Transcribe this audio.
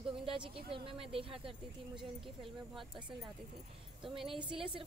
गोविंदा जी की फिल्में मैं देखा करती थी, मुझे उनकी फिल्में बहुत पसंद आती थी, तो मैंने इसीलिए सिर्फ।